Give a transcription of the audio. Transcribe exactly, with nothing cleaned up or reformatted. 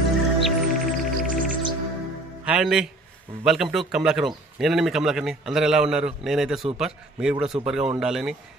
Hi అండి, welcome to Kamalakar home. నేనండి మీ కమలాకర్ని. అందరు ఎలా ఉన్నారు? నేనైతే సూపర్, మీరు కూడా సూపర్గా ఉండాలని.